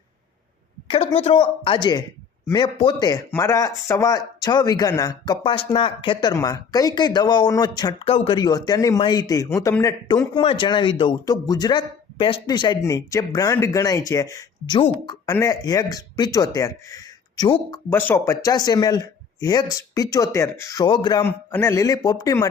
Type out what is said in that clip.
ખેડૂત મિત્રો, આજે મેં પોતે મારા 6.25 વીઘાના કપાસના ખેતરમાં કઈ કઈ દવાઓનો છંટકાવ કર્યો તેની માહિતી હું તમને ટૂંકમાં જણાવી દઉં. તો ગુજરાત પેસ્ટિસાઇડની જે બ્રાન્ડ ગણાય છે ઝૂક અને હેગ્સ 75, ઝૂક 250 એમએલ, હેગ્સ 75 100 ગ્રામ અને લીલી પોપટી માટે.